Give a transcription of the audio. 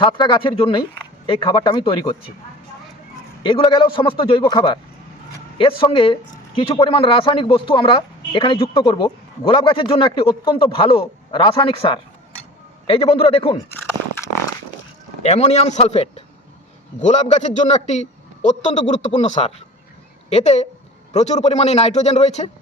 7টা গাছের জন্যই এই খাবারটা আমি তৈরি করছি। এগুলো গেল সমস্ত জৈব খাবার। এর সঙ্গে কিছু পরিমাণ রাসায়নিক বস্তু আমরা এখানে যুক্ত করব। গোলাপ গাছের জন্য একটি অত্যন্ত ভালো রাসায়নিক সার। এই যে বন্ধুরা দেখুন, অ্যামোনিয়াম সালফেট গোলাপ গাছের জন্য একটি অত্যন্ত গুরুত্বপূর্ণ সার। এতে প্রচুর পরিমাণে নাইট্রোজেন রয়েছে।